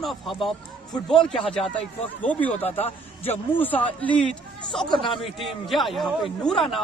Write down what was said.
Of hub of football कहा जाता है। एक वक्त वो भी होता था जब मूसा एलीट सॉकर नामी टीम या यहाँ पे नूरा।